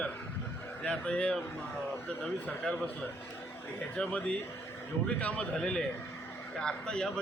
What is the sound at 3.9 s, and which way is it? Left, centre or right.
A man's voice, centre.